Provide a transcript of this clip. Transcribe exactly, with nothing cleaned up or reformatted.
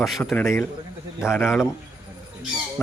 വർഷത്തിനിടയിൽ ധാരാളം.